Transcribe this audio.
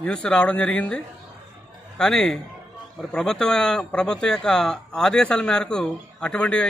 News రావడం జరిగింది. కానీ మరి ప్రభుత్వం యొక్క ఆదేశాల మేరకు అటువంటి